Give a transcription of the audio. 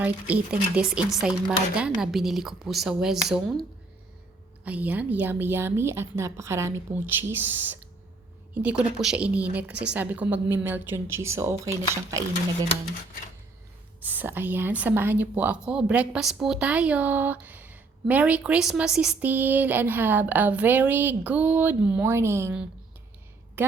Start eating this ensaymada na binili ko po sa West Zone. Ayan, yummy yummy at napakarami pong cheese. Hindi ko na po siya ininit kasi sabi ko magme-melt yung cheese, so okay na siyang kainin na ganun. So ayan, samahan niyo po ako. Breakfast po tayo. Merry Christmas still and have a very good morning.